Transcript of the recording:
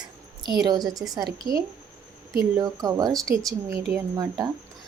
ఈరోజు వచ్చేసరికి pillow cover stitching video అనమాట.